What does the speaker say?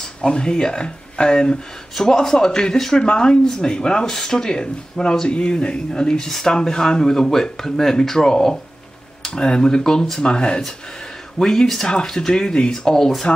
On here. So what I thought I'd do, this reminds me, when I was studying, when I was at uni, and they used to stand behind me with a whip and make me draw, with a gun to my head, we used to have to do these all the time.